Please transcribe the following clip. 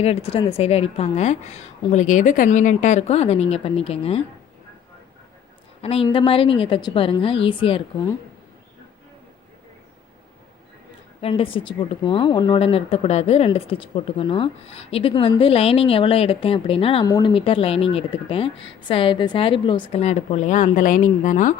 அடிச்சுட்டு அந்த சைடு அடிப்பாங்க. உங்களுக்கு எது கன்வீனியண்ட்டாக இருக்கோ அதை நீங்கள் பண்ணிக்கோங்க. ஆனால் இந்த மாதிரி நீங்கள் தைச்சி பாருங்கள், ஈஸியாக இருக்கும். 2 ஸ்டிச் போட்டுக்குவோம், ஒன்றோட நிறுத்தக்கூடாது, 2 ஸ்டிச் போட்டுக்கணும். இதுக்கு வந்து லைனிங் எவ்வளோ எடுத்தேன் அப்படின்னா நான் 3 மீட்டர் லைனிங் எடுத்துக்கிட்டேன். இது சாரீ ப்ளவுஸ்க்கெல்லாம் எடுப்போம் இல்லையா, அந்த லைனிங் தானா.